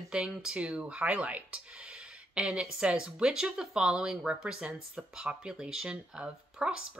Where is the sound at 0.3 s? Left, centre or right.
Centre.